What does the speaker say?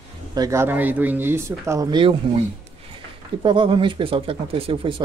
Pegaram aí do início, tava meio ruim. E provavelmente, pessoal, o que aconteceu foi só